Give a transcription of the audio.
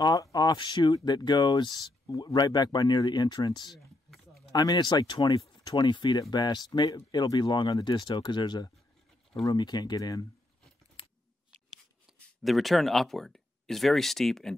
Offshoot that goes right back by near the entrance. Yeah, I mean, it's like 20 feet at best. Maybe it'll be longer on the disto because there's a room you can't get in. The return upward is very steep and